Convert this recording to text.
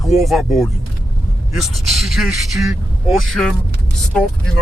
Głowa boli. Jest 38 stopni.